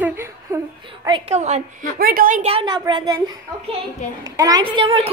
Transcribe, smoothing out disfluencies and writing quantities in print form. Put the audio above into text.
All right, come on. We're going down now, Brendan. Okay. And I'm still recording.